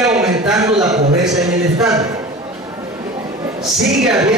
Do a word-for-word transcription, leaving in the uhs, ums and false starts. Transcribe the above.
Aumentando la pobreza en el Estado. Sigue habiendo.